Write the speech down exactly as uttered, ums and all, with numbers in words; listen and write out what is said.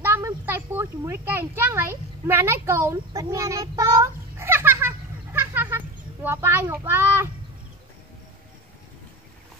ដល់មានផ្ទៃពោះជាមួយគេអញ្ចឹងហីមែនហើយកូន ពិតមែនហើយពូ ងាប់ហើយងាប់ហើយ។